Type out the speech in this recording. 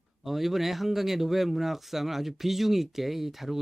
이번에 한강의 노벨 문학상을 아주 비중 있게 다루고.